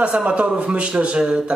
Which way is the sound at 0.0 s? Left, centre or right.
Right.